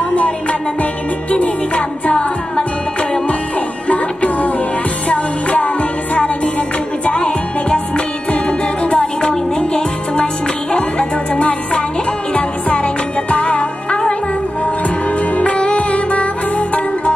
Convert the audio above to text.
너를 만나 내게 느끼는 이 감정 말로 다 표현 못해. 나뿐 처음이야 내게 사랑이란 두 글자에 내 가슴이 두근두근거리고 있는 게 정말 신기해. 나도 정말 이상해. 이런 게 사랑인가 봐요. Alright. 내 맘.